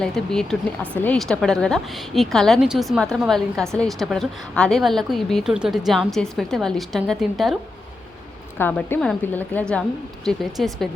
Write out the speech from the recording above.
అయితే బీట్రూట్ని అసలే ఇష్టపడరు కదా. ఈ కలర్ని చూసి మాత్రం వాళ్ళు ఇంకా అసలే ఇష్టపడరు. అదే వాళ్ళకు ఈ బీట్రూట్ తోటి జామ్ చేసి పెడితే వాళ్ళు ఇష్టంగా తింటారు. కాబట్టి మనం పిల్లలకి ఇలా జామ్ ప్రిపేర్ చేసి పెడదాం.